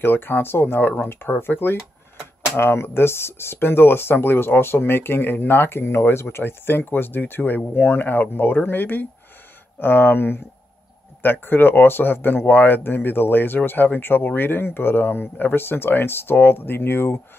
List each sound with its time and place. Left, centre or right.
0.0 s speech: left
11.4 s speech: left